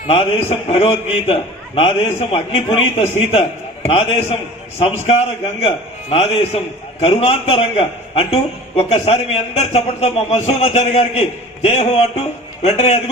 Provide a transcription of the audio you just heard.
నా దేశం భగవద్గీత, నా దేశం అగ్ని పునీత సీత, నా దేశం సంస్కార గంగ, నా దేశం కరుణాంతరంగ అంటూ ఒక్కసారి మీ అందరి చప్పట్లతో మా మధుసూదనాచారి గారికి జయ హో అంటూ వెంటనే.